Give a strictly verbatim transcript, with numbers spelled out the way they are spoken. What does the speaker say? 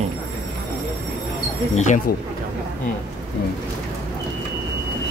你先付。嗯。嗯。